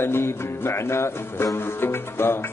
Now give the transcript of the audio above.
بالمعنى افهم تكتفى.